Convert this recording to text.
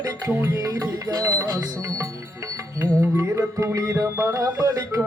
படிக்கும் இதிகாசம், உன் வீர துளிரம் பணம் படிக்கும்.